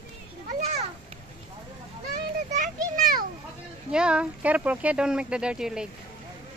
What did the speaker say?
Hala! No, in the dirty now. Yeah, careful, okay? Don't make the dirty leg.